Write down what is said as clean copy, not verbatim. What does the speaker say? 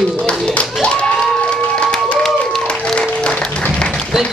Thank